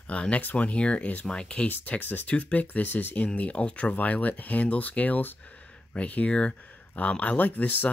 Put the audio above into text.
Next one here is my Case Texas toothpick. This is in the ultraviolet handle scales right here. I like this.